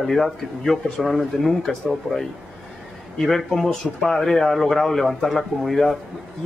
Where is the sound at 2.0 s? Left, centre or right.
Right.